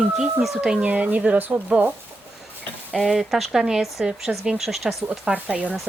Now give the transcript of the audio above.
Nic tutaj nie wyrosło, bo ta szklarnia jest przez większość czasu otwarta i ona sobie